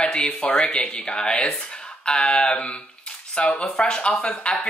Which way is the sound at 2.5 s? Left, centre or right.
Left.